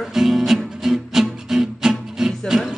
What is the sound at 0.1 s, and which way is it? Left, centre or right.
Music, centre.